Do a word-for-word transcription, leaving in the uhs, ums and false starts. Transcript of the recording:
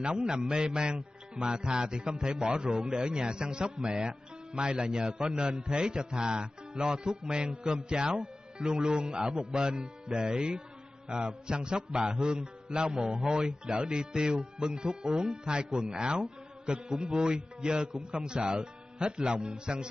Nóng nằm mê man, mà Thà thì không thể bỏ ruộng để ở nhà săn sóc mẹ. May là nhờ có nên thế cho Thà lo thuốc men cơm cháo, luôn luôn ở một bên để à, săn sóc bà Hương, lau mồ hôi, đỡ đi tiêu, bưng thuốc uống, thay quần áo, cực cũng vui, dơ cũng không sợ, hết lòng săn sóc.